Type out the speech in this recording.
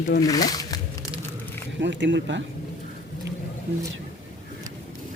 ತೂವೊಂದುಲ್ಲೆ ಮೂರ್ತಿ ಮುಲ್ಪ.